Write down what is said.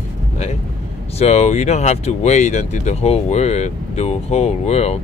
Right? So you don't have to wait until the whole world.